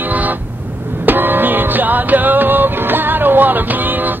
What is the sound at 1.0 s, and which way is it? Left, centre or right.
Music, right.